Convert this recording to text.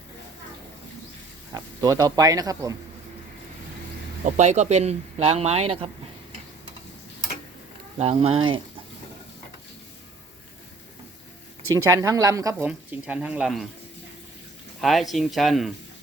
ครับตัวต่อไปนะครับผม ต่อไปก็เป็นรางไม้นะครับ รางไม้ ชิงชันทั้งลำครับผม ชิงชันทั้งลำ ท้ายชิงชัน